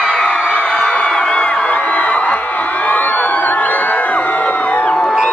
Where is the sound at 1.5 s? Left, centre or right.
Left.